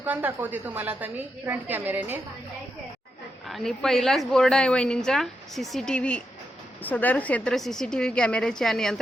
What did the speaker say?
दुकान दाखवते तुम्हाला आता मी फ्रंट कॅमेऱ्याने. आणि पहिलाच बोर्ड आहे वहिनींचा, CCTV, सदर क्षेत्र CCTV कॅमेऱ्याचे आणि.